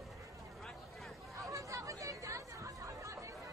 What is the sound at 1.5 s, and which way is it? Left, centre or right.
Chatter, right.